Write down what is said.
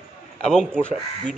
এবং।